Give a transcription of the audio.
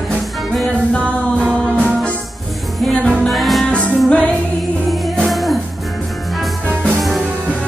We're lost in a masquerade.